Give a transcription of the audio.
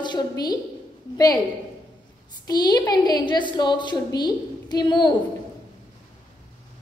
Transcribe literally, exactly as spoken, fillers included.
Should be built. Steep and dangerous slopes should be removed.